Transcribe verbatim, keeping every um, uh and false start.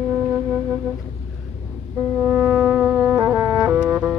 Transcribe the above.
(no speech)